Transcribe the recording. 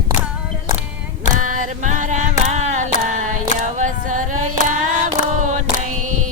નાર મારા વાલા, અવસર આવો નહીં.